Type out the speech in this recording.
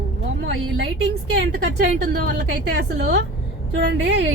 అమ్మో, ఈ లైటింగ్స్కే ఎంత ఖర్చు అయి ఉంటుందో వాళ్ళకైతే అసలు. చూడండి.